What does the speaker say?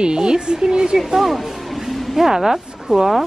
These. Oh, you can use your phone. Yeah, that's cool.